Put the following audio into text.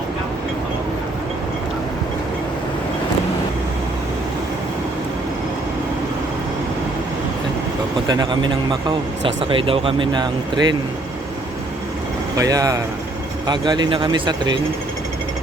Papunta na kami ng Macau. Sasakay daw kami ng tren. Kaya kagaling na kami sa tren.